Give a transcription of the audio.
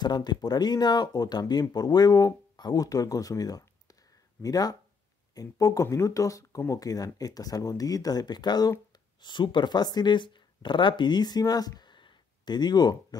Antes por harina o también por huevo, a gusto del consumidor. Mirá en pocos minutos cómo quedan estas albondiguitas de pescado, súper fáciles, rapidísimas. Te digo, los